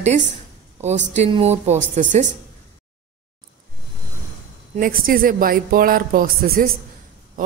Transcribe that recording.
That is Austin Moore prosthesis. Next is a bipolar prosthesis.